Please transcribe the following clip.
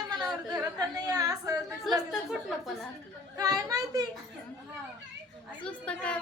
मनावर धरत नाही असं. सुस्त कुठलं पण असलं. काय माहिती. सुस्त काय.